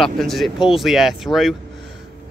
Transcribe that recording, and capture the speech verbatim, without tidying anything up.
What happens is it pulls the air through.